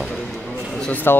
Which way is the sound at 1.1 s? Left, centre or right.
Left.